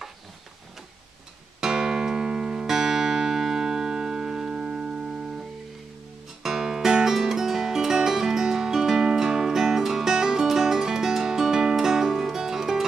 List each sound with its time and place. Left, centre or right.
1.6 s music: centre
4.6 s music: right
6.4 s music: centre